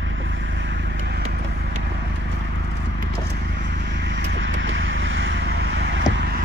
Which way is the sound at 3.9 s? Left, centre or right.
Right.